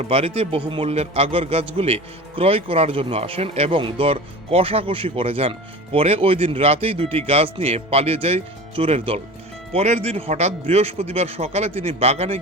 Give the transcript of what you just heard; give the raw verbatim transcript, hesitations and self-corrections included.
বাড়িতে বহুমূল্যের আগর গাছগুলি ক্রয় করার জন্য আসেন এবং দর কষাকষি করে যান। পরে ওই দিন রাতেই দুটি গাছ নিয়ে পালিয়ে যায় চোরের দল। পরের দিন হঠাৎ বৃহস্পতিবার সকালে তিনি বাগানে।